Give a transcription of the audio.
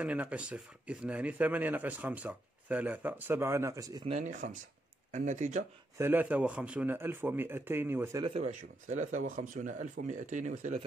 ناقص 0 2، 8 ناقص 5 3، 7 ناقص 2 5. النتيجة 53,223، 53,223.